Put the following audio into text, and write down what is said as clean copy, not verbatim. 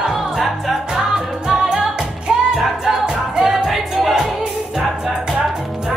Tap, tap, tap, tap, tap, tap, tap, tap, tap, tap, tap.